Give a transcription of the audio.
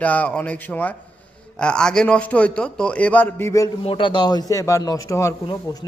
অনেক সময় আগে নষ্ট হইতো, তো এবার বি বেল্ট মোটা দেওয়া হয়েছে, এবার নষ্ট হওয়ার কোনো প্রশ্ন।